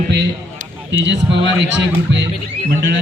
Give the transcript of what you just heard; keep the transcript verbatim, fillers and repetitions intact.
रुपये, तेजस पवार एकशे एक रुपये मंडळा.